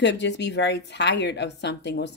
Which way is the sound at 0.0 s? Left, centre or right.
Left.